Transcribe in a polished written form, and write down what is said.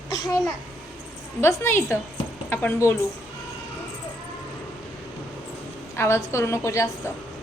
आहे ना. बस ना इथं, आपण बोलू. आवाज करू नको जास्त.